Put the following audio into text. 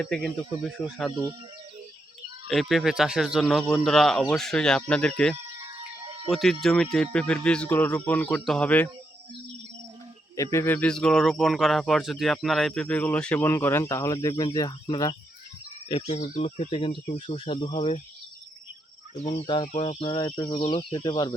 খেতে কিন্তু খুবই সুস্বাদু। এই পেঁপে চাষের জন্য বন্ধুরা অবশ্যই আপনাদেরকে প্রতি জমিতে এই পেঁপের বীজগুলো রোপণ করতে হবে। এই পেঁপের বীজগুলো রোপণ করার পর যদি আপনারা এই পেঁপেগুলো সেবন করেন, তাহলে দেখবেন যে আপনারা এই পেঁপেগুলো খেতে কিন্তু খুবই সুস্বাদু হবে এবং তারপর আপনারা এই পেঁপেগুলো খেতে পারবেন।